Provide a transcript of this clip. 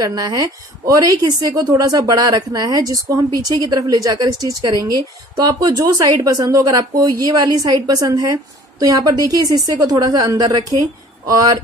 करना है और एक हिस्से को थोड़ा सा बड़ा रखना है जिसको हम पीछे की तरफ ले जाकर स्टिच करेंगे। तो आपको जो साइड पसंद हो, अगर आपको ये वाली साइड पसंद है तो यहाँ पर देखिए इस हिस्से को थोड़ा सा अंदर रखें और